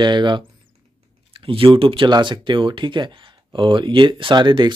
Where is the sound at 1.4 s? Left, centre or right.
Right.